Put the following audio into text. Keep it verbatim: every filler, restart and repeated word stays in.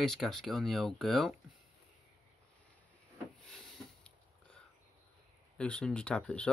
Waste gasket on the old girl. Loosened your tappets up.